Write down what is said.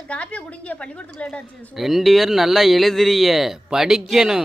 காப்பியை குடிங்க, பள்ளிக்கூடத்துக்கு லேட்டாச்சு. ரெண்டு பேரும் நல்லா எழுதுறிய, படிக்கணும்.